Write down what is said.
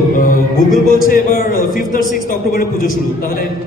Google বলছে এবার 5th আর 6th অক্টোবরে পুজো শুরু, তাহলে।